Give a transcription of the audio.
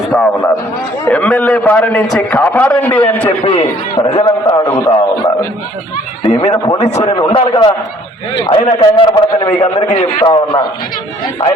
ఉన్నారు. ఎమ్మెల్యే బారి నుంచి కాపాడండి అని చెప్పి ప్రజలంతా అడుగుతా ఉన్నారు. దీని మీద పోలీస్ చర్యలు ఉండాలి కదా. అయినా కంగారు పడతని మీకు అందరికీ చెప్తా ఉన్నా. ఆయన.